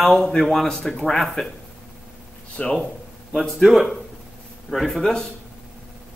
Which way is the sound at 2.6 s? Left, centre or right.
Left.